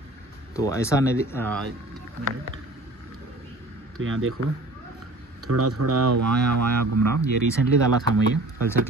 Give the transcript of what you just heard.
तो ऐसा नदी, एक मिनट, तो यहाँ देखो थोड़ा थोड़ा वहाँ वहाँ घूम रहा। ये रिसेंटली डाला था मैं ये कल्चर।